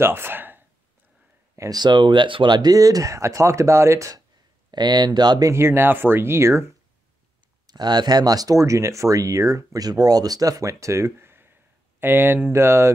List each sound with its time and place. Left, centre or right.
0.0 s speech: right
1.7 s speech: right
4.6 s speech: right
5.4 s speech: right
7.6 s speech: right
9.8 s speech: right